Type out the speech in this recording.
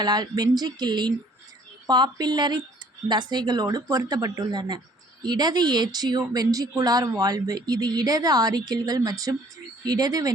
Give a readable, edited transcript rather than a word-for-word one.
வென்ட்ரிக்கிளின் பாப்பில்லரித் தசைகளோடு பொருத்தப்பட்டுள்ளன. இடது atrio ventricular valve: இது இடது ஆரிக்கில்கள் மற்றும் இடது.